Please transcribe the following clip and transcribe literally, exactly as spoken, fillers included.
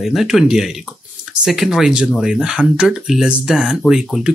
പറയുന്നത് ട്വൻറ്റി ആയിരിക്കും. Second range എന്ന് പറയുന്നത് hundred less than or equal to.